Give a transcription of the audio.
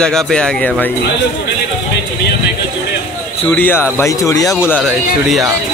जगह पे आ गया भाई। चूड़िया भाई, चूड़िया बुला रहा है, चूड़िया।